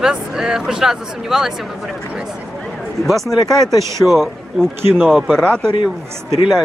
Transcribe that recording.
Хоч раз засумнівалася в виборі професії. Вас не лякає те, що у кінооператорів стріляють?